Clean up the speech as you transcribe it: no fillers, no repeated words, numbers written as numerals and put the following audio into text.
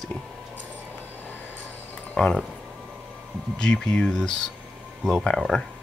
On a GPU this low power.